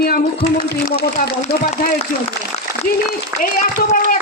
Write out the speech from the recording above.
মুখ্যমন্ত্রী মমতা বন্দ্যোপাধ্যায়ের জন্য, যিনি এই এত বড়।